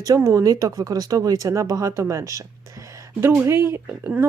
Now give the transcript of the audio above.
Цьому ниток використовується набагато менше. Другий.